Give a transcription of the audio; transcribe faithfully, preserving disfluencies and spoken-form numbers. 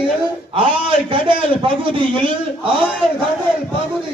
ஆழ் கடல் பகுதியில் ஆழ் கடல் பகுதி.